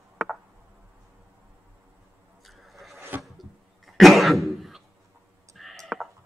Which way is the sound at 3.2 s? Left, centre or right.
Centre.